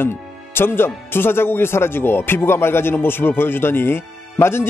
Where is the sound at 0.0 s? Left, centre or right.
Left.